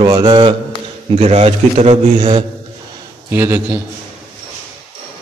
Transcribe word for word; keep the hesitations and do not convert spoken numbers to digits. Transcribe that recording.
दरवाज़ा गैराज की तरफ भी है, ये देखें।